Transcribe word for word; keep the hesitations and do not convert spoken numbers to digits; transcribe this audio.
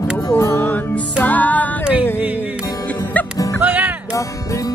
Doon sa akin. Oh yeah! Dahil.